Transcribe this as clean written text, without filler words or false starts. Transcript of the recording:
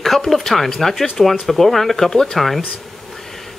Couple of times, not just once, but go around a couple of times.